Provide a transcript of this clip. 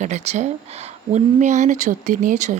கிடைச்ச உண்மையான சொத்துனே.